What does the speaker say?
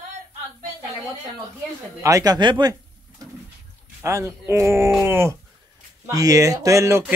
Que le boten los dientes. ¿Hay café, pues? Ah, no. Oh. Y esto es lo que